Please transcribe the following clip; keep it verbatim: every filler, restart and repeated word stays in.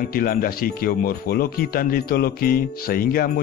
Dilandasi geomorfologi dan litologi sehingga.